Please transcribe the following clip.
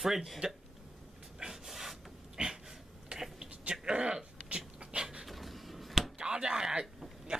Fridge.